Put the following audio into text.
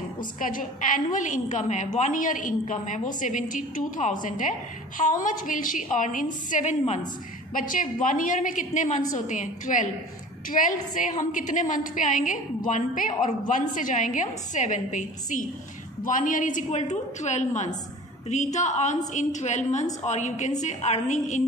उसका जो annual income है, 1 ईयर इनकम है, वो 72,000 है। How much will she earn in 7 months? बच्चे 1 ईयर में कितने मंथ्स होते हैं? 12। 12 से हम कितने मंथ पे आएंगे? 1 पे, और 1 से जाएंगे हम 7 पे। See, 1 year is equal to 12 months. Rita earns in 12 months, और you can say earning in